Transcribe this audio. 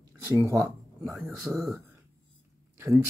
新花，那也是很。